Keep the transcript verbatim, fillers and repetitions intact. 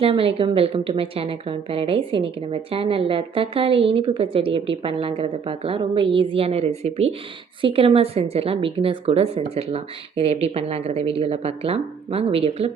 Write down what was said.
அஸ்ஸலாமு அலைக்கும், welcome to my channel Crown Paradise. இன்றைக்கி நம்ம சேனலில் தக்காளி இனிப்பு பச்சடி எப்படி பண்ணலாங்கிறத பார்க்கலாம். ரொம்ப ஈஸியான ரெசிபி, சீக்கிரமாக செஞ்சிடலாம், பிகினர்ஸ் கூட செஞ்சிடலாம். இதை எப்படி பண்ணலாங்கிறத வீடியோவில் பார்க்கலாம். வாங்க வீடியோக்குள்ளே.